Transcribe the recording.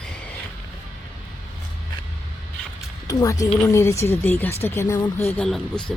একটু মাটিগুলো নেড়ে চেড়ে দিই, গাছটা কেন এমন হয়ে গেল আমি বুঝতে।